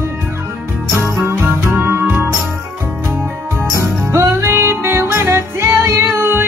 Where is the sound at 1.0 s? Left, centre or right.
Right.